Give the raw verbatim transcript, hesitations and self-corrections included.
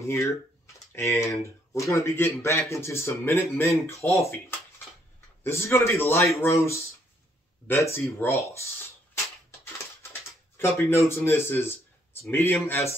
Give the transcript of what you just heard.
Here, and we're gonna be getting back into some Minutemen coffee. This is gonna be the light roast Betsy Ross. Cupping notes in this is it's medium.